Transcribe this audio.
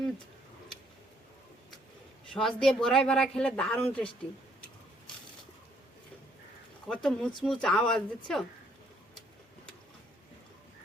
Sauce দিয়ে বড়াই বড়াই খেলে দারুণ টেস্টি। কত মুচমুচ আওয়াজ দিচ্ছ।